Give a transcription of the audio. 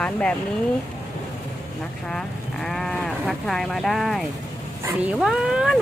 านแบบนี้ นะคะ ทักทายมาได้ สีหวาน